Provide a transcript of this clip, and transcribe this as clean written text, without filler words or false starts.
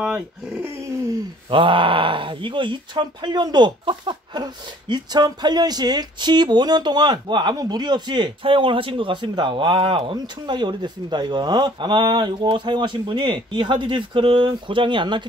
와, 이거 2008년도 2008년식 15년 동안 뭐 아무 무리 없이 사용을 하신 것 같습니다. 와, 엄청나게 오래됐습니다. 이거 아마 이거 사용하신 분이 이 하드디스크는 고장이 안 났기